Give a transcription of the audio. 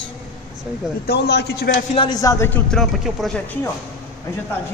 Isso aí, galera. Então, na hora que tiver finalizado aqui o trampo, aqui o projetinho, ó, injetadinho.